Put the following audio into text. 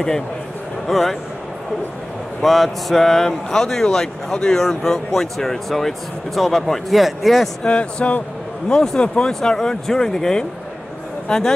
Game. All right. Cool. But how do you earn points here? So it's all about points. Yeah. Yes. So most of the points are earned during the game, and then.